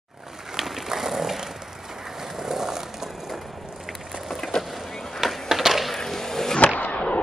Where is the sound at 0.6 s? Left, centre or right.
Centre.